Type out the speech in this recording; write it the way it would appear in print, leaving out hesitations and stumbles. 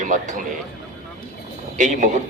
মাধ্যমে এই মুহূর্তে।